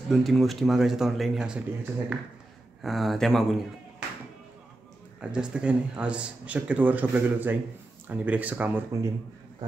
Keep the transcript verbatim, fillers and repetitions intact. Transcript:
दोन तीन गोष्टी मागायच्यात ऑनलाईन ह्यासाठी ह्याच्यासाठी अं, त्या मागून घेऊ. आज जास्त काही नाही, आज शक्यतो वर्कशॉपला गेलो जाईन आणि ब्रेकचं काम उरकून घेईन.